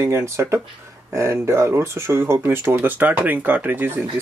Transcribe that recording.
And setup, and I'll also show you how to install the starter ink cartridges in this.